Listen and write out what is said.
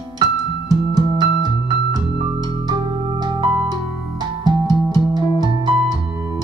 (no speech)